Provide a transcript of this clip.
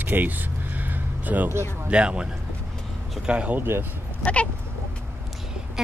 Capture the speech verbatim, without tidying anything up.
Case. So that one. So Kai, hold this. Okay.